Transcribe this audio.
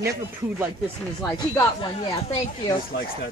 Never pooed like this in his life. He got one, yeah, thank you. Just likes that.